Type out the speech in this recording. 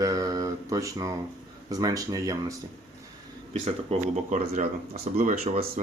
Точно зменшення ємності після такого глибокого розряду. Особливо, якщо у вас